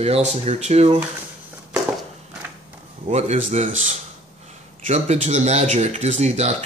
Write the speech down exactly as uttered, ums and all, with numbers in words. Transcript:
Else in here too. What is this? Jump into the magic, Disney dot